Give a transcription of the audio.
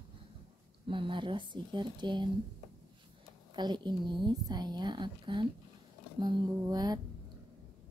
Mama Rosi Garden. Kali ini saya akan membuat